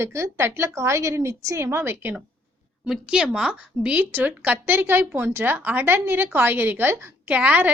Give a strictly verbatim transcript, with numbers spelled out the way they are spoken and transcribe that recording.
தட்டில் காய்கறி நிச்சயமாக வைக்கணும். முக்கியமாக பீட்ரூட், கத்தரிக்காய் போன்ற அடர்நிற காய்கறிகள், கேரட்.